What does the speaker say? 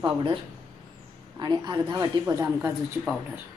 Powder आणि अर्धा वाटी बदाम काजूची पावडर.